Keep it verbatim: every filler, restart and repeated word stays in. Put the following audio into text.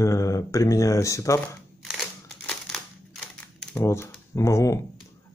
Применяя setup, вот, могу.